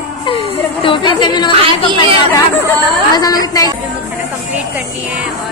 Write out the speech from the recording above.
तो फिर से हम लोग खाना कंप्लीट बस हम लोग इतना ही खाना कंप्लीट करनी है। और।